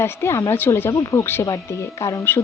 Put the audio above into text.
আস্তে আমরা চলে যাব ভোগ সেবার দিকে, কারণ।